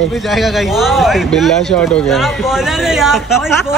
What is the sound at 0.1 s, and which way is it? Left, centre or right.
A man's voice, centre.